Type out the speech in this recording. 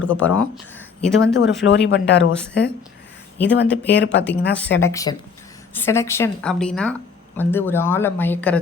கொடுக்க போகிறோம். இது வந்து ஒரு ஃப்ளோரிபண்டா ரோஸு. இது வந்து பேர் பார்த்திங்கன்னா செடக்ஷன். செடக்ஷன் அப்படின்னா வந்து ஒரு ஆளை மயக்கிறது.